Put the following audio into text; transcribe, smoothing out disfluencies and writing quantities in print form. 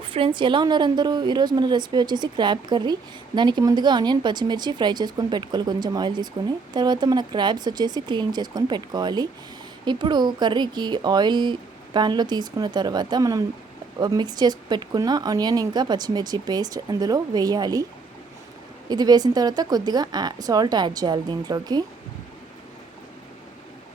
Friends, ఎలా ఉన్నారు అందరూ? ఈరోజు మన రెసిపీ వచ్చేసి క్రాబ్ కర్రీ. దానికి ముందుగా ఆనియన్, పచ్చిమిర్చి ఫ్రై చేసుకొని పెట్టుకోవాలి కొంచెం ఆయిల్ తీసుకొని. తర్వాత మన క్రాబ్స్ వచ్చేసి క్లీన్ చేసుకొని పెట్టుకోవాలి. ఇప్పుడు కర్రీకి ఆయిల్ ప్యాన్లో తీసుకున్న తర్వాత మనం మిక్స్ చేసి పెట్టుకున్న ఆనియన్ ఇంకా పచ్చిమిర్చి పేస్ట్ అందులో వేయాలి. ఇది వేసిన తర్వాత కొద్దిగా సాల్ట్ యాడ్ చేయాలి దీంట్లోకి.